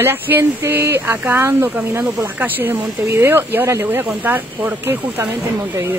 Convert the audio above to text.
Hola gente, acá ando caminando por las calles de Montevideo y ahora les voy a contar por qué justamente en Montevideo.